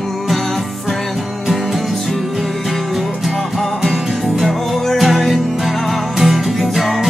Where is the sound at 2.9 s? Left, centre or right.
Centre.